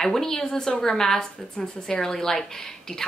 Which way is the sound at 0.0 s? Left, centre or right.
Centre.